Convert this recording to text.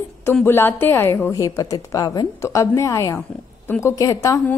तुम बुलाते आए हो हे पतित पावन, तो अब मैं आया हूँ। तुमको कहता हूँ।